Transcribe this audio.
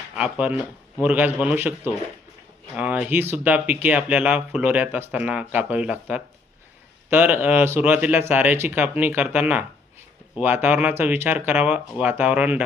आपण मुरघास बनवू शकतो. ही सुद्धा पिके आपल्याला फुलोऱ्यात असताना कापावी लागतात. तर सुरुवातीला चाऱ्याची कापणी करताना वातावरणाचा विचार करावा. वातावरण.